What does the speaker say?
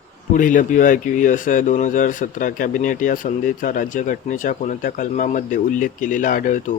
पुढील PYQ ESI 2017. Cabinet या संधीचा राज्यघटनेच्या कोणत्या कलमामध्ये उल्लेख केलेला आढळतो?